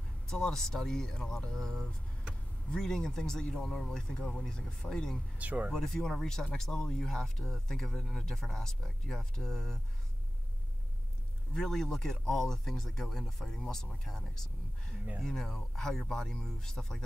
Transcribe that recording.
It's a lot of study and a lot of reading and things that you don't normally think of when you think of fighting. Sure. But if you want to reach that next level, you have to think of it in a different aspect. You have to really look at all the things that go into fighting, muscle mechanics and, you know, how your body moves, stuff like that.